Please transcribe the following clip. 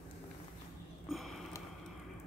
(no speech)